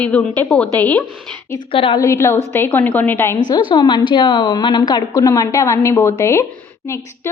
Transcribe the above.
ఇవి ఉంటే పోతాయి, ఇసుక రాళ్ళు ఇట్లా వస్తాయి కొన్ని కొన్ని టైమ్స్. సో మంచిగా మనం కడుక్కున్నామంటే అవన్నీ పోతాయి. నెక్స్ట్.